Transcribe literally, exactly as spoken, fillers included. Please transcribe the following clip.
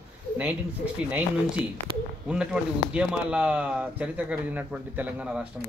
Nineteen sixty nine నుంచి ఉన్నటువంటి ఉద్యమాల చరిత్ర కలిగినటువంటి తెలంగాణ రాష్ట్రం.